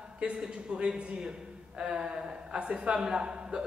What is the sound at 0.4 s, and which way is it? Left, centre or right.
A man's voice, right.